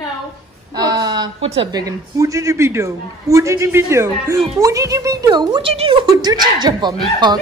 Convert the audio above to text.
No. What's up, Biggin? What did you be doing? What did you be doing? What did you be doing? What did you do? Did you jump on me, punk?